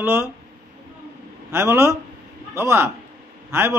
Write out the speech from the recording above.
বলো, হাই বলো বাবা, হাই বলো।